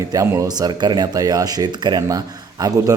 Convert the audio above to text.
त्यामुळं सरकारने आता या शेतकऱ्यांना अगोदर.